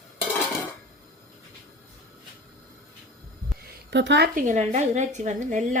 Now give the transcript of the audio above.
இப்போ பார்த்தீங்கன்னா இறைச்சி வந்து நல்லா